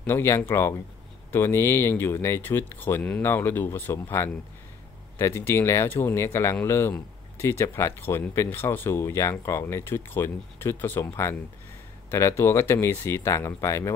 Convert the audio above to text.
นกยางกรอกตัวนี้ยังอยู่ในชุดขนนอกฤดูผสมพันธุ์ แต่จริงๆแล้วช่วงนี้กำลังเริ่มที่จะผลัดขนเป็นเข้าสู่ยางกรอกในชุดขนชุดผสมพันธุ์ แต่ละตัวก็จะมีสีต่างกันไปไม่